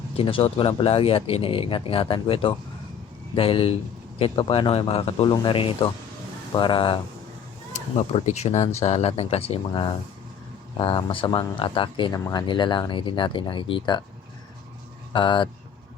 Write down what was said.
Sinusuot ko lang palagi at iniingat-ingatan ko ito dahil kahit papaano ay makakatulong na rin ito para maproteksyonan sa lahat ng klase mga masamang atake ng mga nilalang na hindi natin nakikita. At